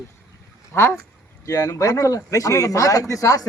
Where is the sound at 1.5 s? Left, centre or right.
Left.